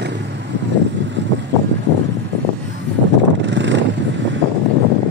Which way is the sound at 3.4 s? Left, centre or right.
Right.